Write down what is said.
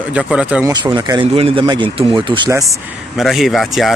Gyakorlatilag most fognak elindulni, de megint tumultus lesz, mert a Hévát jár.